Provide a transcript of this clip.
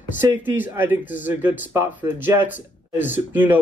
Safeties, I think this is a good spot for the Jets. As you know,